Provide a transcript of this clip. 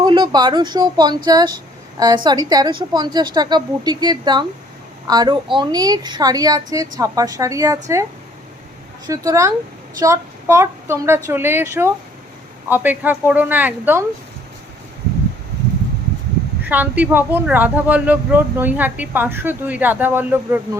হলো 1250, সরি 1350 টাকা বুটিকের দাম। আরও অনেক শাড়ি আছে, ছাপা শাড়ি আছে, সুতরাং চটপট তোমরা চলে এসো, অপেক্ষা করো না একদম। শান্তি ভবন, রাধাবল্লভ রোড, নৈহাটি, 502 রাধাবল্লভ রোড।